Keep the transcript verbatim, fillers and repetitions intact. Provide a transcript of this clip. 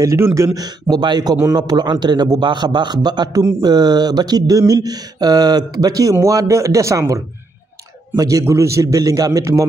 Li doon gën mu bàyyi ko mu noppalu, entraîné bu baax a baax ba atum ba ci deux mille ba ci mois de décembre. Ma jéggulu Jude Bellingham it moom.